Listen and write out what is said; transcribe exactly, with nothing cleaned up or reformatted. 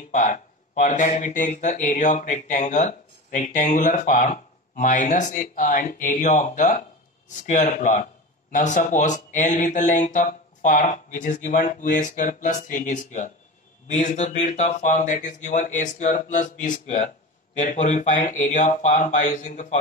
Part. For that we take the area of rectangle, rectangular form minus a, and area of the square plot. Now suppose L with the length of form which is given two a square plus three b square. B is the breadth of form that is given a square plus b square. Therefore we find area of form by using the formula.